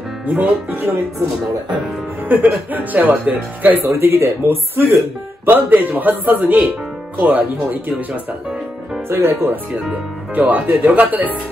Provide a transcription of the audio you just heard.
2本一気飲みするもんな、俺。試合終わって、控室降りてきて、もうすぐ、バンテージも外さずに、コーラ2本一気飲みしますからね。それぐらいコーラ好きなんで、今日は当てれてよかったです。